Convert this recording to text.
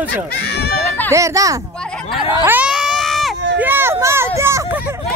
¿De verdad? ¡Eh! ¡Dios más, Dios!